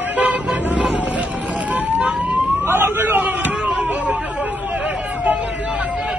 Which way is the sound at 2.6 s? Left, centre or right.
Right.